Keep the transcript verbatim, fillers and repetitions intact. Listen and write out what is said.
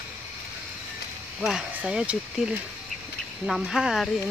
Wah, saya cuti enam hari.